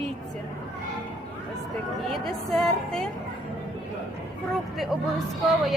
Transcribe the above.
Дивіться, ось такі десерти. Фрукти обов'язково.